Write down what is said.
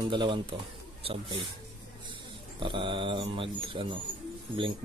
Ang dalawang to sabay para mag ano, blink.